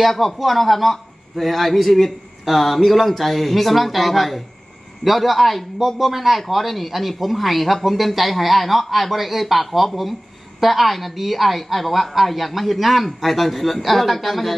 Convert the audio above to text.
ครอบครัวเนาะครับเนาะ เพื่อให้อ้ายมีชีวิต มีกำลังใจ มีกำลังใจครับ สู้ต่อไป เดี๋ยวอ้าย บ่แม่นอ้ายขอได้นี่ อันนี้ผมให้ครับ ผมเต็มใจให้อ้ายเนาะ อ้ายบ่ได้เอ่ยปากขอผม แต่อ้ายน่ะดี อ้ายบอกว่าอ้ายอยากมาเฮ็ดงาน อ้ายตั้งใจ ตั้งใจมาเฮ็ด